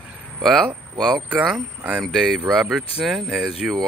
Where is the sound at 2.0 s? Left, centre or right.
Centre.